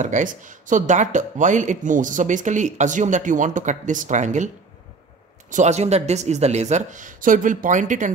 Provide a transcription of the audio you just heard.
Guys. So that while it moves, so basically assume that you want to cut this triangle. So assume that this is the laser. So it will point it and